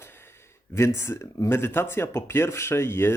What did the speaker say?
Więc medytacja po pierwsze jest